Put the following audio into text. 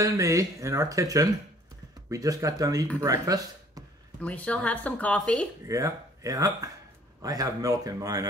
And me in our kitchen. We just got done eating breakfast. And we still have some coffee. Yeah, yeah. I have milk in mine.